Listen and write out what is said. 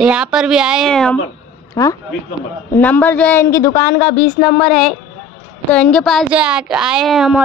यहाँ पर भी आए हैं हम। हाँ, नंबर जो है इनकी दुकान का 20 नंबर है। तो इनके पास जो है आए हैं हम।